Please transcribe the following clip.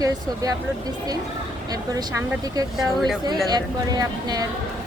ছবি আপলোড দিচ্ছি, এরপরে সাংবাদিকের দেওয়া হয়েছে, এরপরে আপনার।